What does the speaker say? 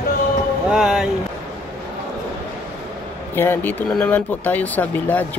Bye! Yan, dito na naman po tayo sa Bellagio.